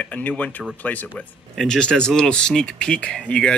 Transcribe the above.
A new one to replace it with. And just as a little sneak peek, you guys